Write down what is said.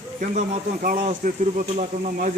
కింద మొత్తం కాళహస్తి, తిరుపతిలో అక్కడ ఉన్న మాజీ.